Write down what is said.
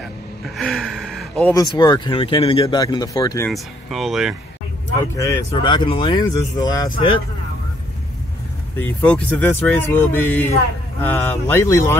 All this work and we can't even get back into the 14s. Holy. Okay, so we're back in the lanes. This is the last hit. The focus of this race will be lightly